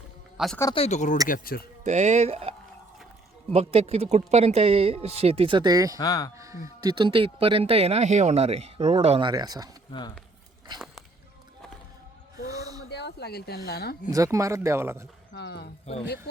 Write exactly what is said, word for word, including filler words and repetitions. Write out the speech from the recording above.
असं करता येतो का रोड कॅप्चर? ते बघ, ते किती कुठपर्यंत आहे शेतीचं ते. हा. तिथून ते इथपर्यंत आहे ना, हे होणार आहे, रोड होणार आहे असा. हा. रोड मग द्यावाच लागेल त्यांना ना. जख मारत द्यावं लागेल. हा, पण हे.